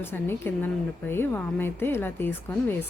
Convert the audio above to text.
అన్నీ కింద ఉండిపోయి వాము అయితే ఇలా తీసుకొని.